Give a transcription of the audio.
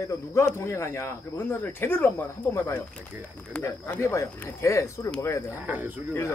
누가 동행하냐? 그럼 헌화를 제대로 한번 해봐요. 그게 안 된다. 네, 한번 해봐요. 아니, 돼. 술을 먹어야 돼. 한번. 아니, 술을.